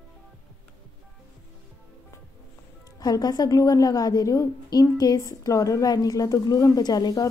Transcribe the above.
हल्का सा glue gun लगा दे रही हूँ, in case floral wire निकला तो ग्लू गन बचा लेगा। और